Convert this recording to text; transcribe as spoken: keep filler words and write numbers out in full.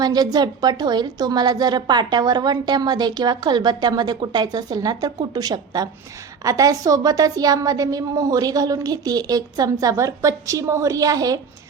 म्हणजे झटपट होईल. तुम्हाला जर पाट्यावर वंट्यामध्ये किंवा खलबत्त्यामध्ये कुटायचं असेल ना तर कुटू शकता. आता सोबतच यामध्ये मी मोहरी घालून घेते एक चमचाभर, कच्ची मोहरी आहे.